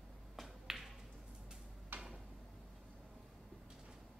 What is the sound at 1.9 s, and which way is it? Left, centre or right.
Drawer open or close, right.